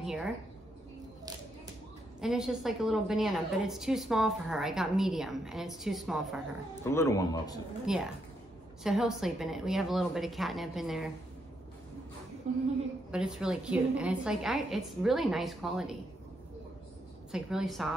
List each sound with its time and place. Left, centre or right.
0.0 s speech: centre
2.1 s a woman's voice: centre
7.8 s a woman's voice: centre
12.5 s a woman's voice: right
13.1 s a woman's voice: centre
17.3 s a woman's voice: centre